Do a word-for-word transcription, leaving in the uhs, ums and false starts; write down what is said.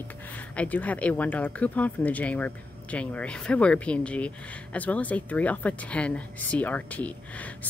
I do have a one dollar coupon from the January, January, February P and G, as well as a three off of ten C R T.